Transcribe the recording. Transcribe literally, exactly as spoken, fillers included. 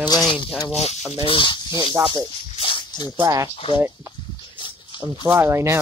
Rain. I won't, I may can't drop it too fast, but I'm trying right now.